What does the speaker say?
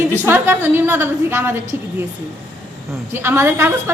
কিন্তু সরকার তো নিম্ন আদালত থেকে আমাদের ঠিক দিয়েছে যে আমাদের কাগজপত্র।